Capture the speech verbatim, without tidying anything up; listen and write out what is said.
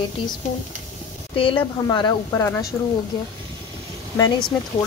Teaspoon. तेल अब हमारा ऊपर आना शुरू हो गया। मैंने इसमें थोड़ा।